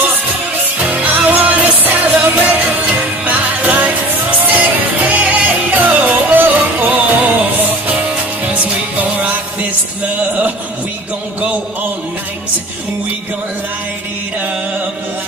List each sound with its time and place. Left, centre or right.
0.7 s music: right